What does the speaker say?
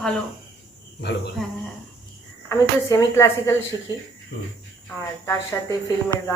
ভালো। ভালো বলে। হ্যাঁ। আমি তো সেমি ক্লাসিক্যাল শিখি, আর তার সাথে ফিল্মের গান।